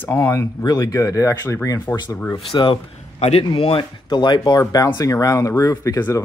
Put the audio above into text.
On really good. It actually reinforced the roof. So I didn't want the light bar bouncing around on the roof because